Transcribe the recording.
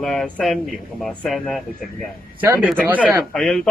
咧，Samuel 同埋阿 Sam 咧去整嘅。 Samuel 同阿 Sam 係啊。